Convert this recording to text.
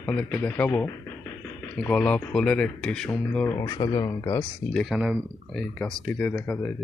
আপনাদেরকে দেখাবো গোলাপ ফুলের একটি সুন্দর অসাধারণ গাছ, যেখানে এই গাছটিতে দেখা যায় যে।